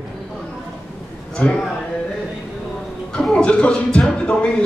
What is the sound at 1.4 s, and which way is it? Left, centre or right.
Speech, left.